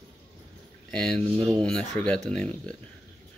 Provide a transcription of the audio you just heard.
And the middle one, I forgot the name of it.